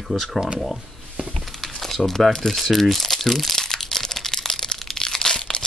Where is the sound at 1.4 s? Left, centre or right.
Centre.